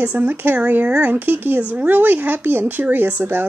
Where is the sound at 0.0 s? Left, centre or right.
Right.